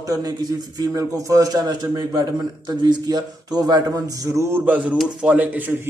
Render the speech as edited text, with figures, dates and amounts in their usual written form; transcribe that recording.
ने किसी फीमेल को फर्स्ट ट्राइमेस्टर में एक विटामिन तजवीज़ किया तो वो विटामिन ज़रूर ब ज़रूर फॉलिक एसिड ही।